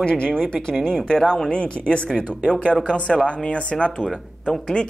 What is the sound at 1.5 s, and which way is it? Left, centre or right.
Speech, left.